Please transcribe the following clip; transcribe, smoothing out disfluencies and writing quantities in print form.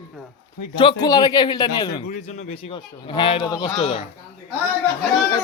চোখ খোলা রেখে ফিল্ডটা নিয়ে আসবেন। গুড়ির জন্য বেশি কষ্ট। হ্যাঁ, এটা তো কষ্ট হয়ে যাবে।